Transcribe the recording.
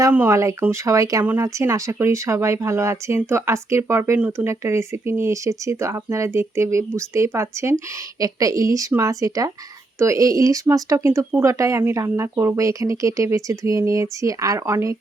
আসসালামু আলাইকুম। সবাই কেমন আছেন? আশা করি সবাই ভালো আছেন। তো আজকের পর্বে নতুন একটা রেসিপি নিয়ে এসেছি। তো আপনারা দেখতে বুঝতেই পাচ্ছেন একটা ইলিশ মাছ এটা। তো এই ইলিশ মাছটাও কিন্তু পুরোটাই আমি রান্না করব। এখানে কেটে বেছে ধুয়ে নিয়েছি আর অনেক।